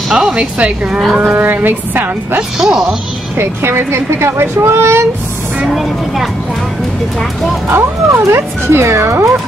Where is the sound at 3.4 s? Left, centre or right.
Right.